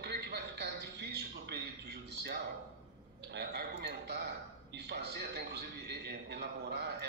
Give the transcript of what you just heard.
Creio que vai ficar difícil para o perito judicial argumentar e fazer, até inclusive elaborar.